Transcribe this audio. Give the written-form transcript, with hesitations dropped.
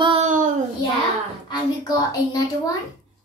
Yeah, and we got another one.